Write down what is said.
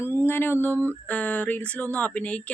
അങ്ങനെയൊന്നും റീൽസിലൊന്നും അഭിനയിക്കാൻ.